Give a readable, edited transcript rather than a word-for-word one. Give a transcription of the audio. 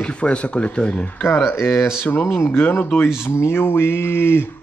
O que foi essa coletânea? Cara, se eu não me engano, 2000 e...